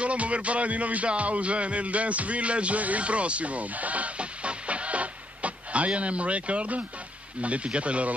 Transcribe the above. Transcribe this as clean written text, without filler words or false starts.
Colombo per parlare di novità house nel Dance Village, il prossimo. I&M Record, l'etichetta del loro.